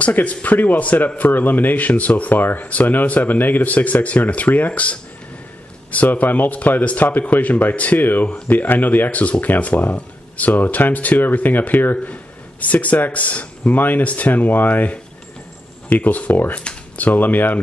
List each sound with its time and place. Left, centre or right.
0.1 s speech: left
16.5 s speech: left